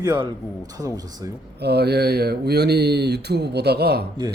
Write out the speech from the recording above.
알고 찾아오셨어요? 아, 예, 예. 우연히 유튜브 보다가 예.